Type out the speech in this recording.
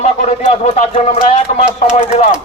করে দিয়ে আসবো, তার জন্য আমরা 1 মাস সময় দিলাম।